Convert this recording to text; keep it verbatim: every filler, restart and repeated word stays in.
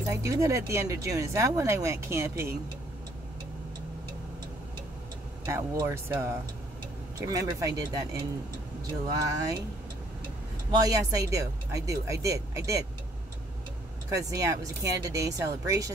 Did I do that at the end of June? Is that when I went camping at Warsaw? I can't remember if I did that in July. Well, yes, I do. I do. I did. I did. 'Cause, yeah, it was a Canada Day celebration.